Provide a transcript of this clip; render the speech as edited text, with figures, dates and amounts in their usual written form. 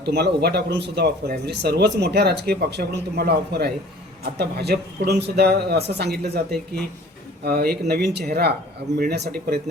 तुम्हाला उबाठाकडून सुद्धा ऑफर आहे, म्हणजे सर्वच मोठ्या राजकीय पक्षाकडून तुम्हाला ऑफर आहे. आता भाजपकडून सुद्धा असं सांगितलं जाते की एक नवीन चेहरा मिळण्यासाठी प्रयत्न.